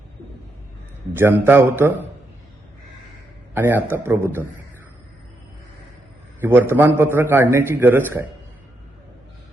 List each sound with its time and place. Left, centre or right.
1.1 s a man's voice: centre
3.5 s a man's voice: centre
6.4 s a man's voice: centre